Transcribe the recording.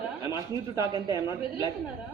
I'm asking you to talk అంతే. I'm not black.